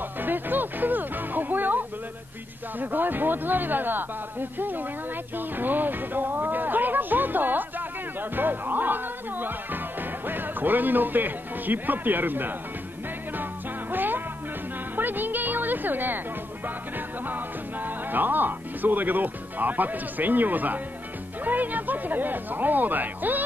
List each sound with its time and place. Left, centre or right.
0.2 s music: right
2.8 s speech: right
13.4 s music: right
17.3 s speech: right